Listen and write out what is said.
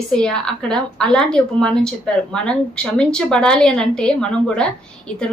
యేసయ్య అక్కడ అలాంటి ఉపమానం చెప్పారు. మనం క్షమించబడాలి అని అంటే మనం కూడా ఇతరులు.